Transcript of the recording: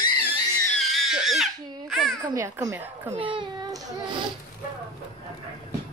Come here, come here, come here.